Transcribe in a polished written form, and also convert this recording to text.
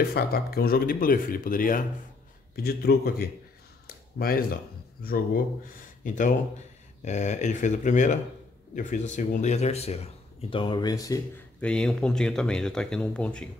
Blefar, tá? Porque é um jogo de blefe, ele poderia pedir truco aqui. Mas não, jogou. Então, ele fez a primeira, eu fiz a segunda e a terceira. Então eu venci, ganhei um pontinho também, já tá aqui num pontinho.